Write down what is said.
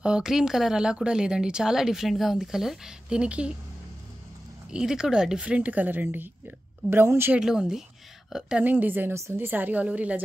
Cream colour అలా కూడా లేదండి, చాలా డిఫరెంట్గా ఉంది కలర్. దీనికి ఇది కూడా డిఫరెంట్ కలర్ అండి, బ్రౌన్ షేడ్లో ఉంది, టర్నింగ్ డిజైన్ వస్తుంది. శారీ ఆల్ ఓవర్ ఇలా.